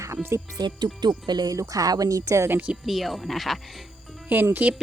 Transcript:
30 เซตจุกๆ ไปเลยลูกค้าวันนี้เจอกันคลิปเดียวนะคะ เห็นคลิป